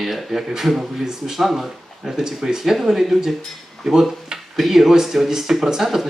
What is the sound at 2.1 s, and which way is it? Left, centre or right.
Speech, centre.